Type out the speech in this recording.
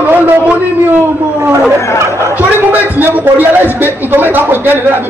Ló ń lọ, mo ní mi ò mọ̀. Sórí moment yẹn, mo kàn realize pé nǹkan mẹ́ta kò jáde lára mi.